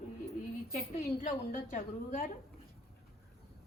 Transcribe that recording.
ఈ చెట్టు ఇంట్లో ఉండొచ్చా గురువు గారు?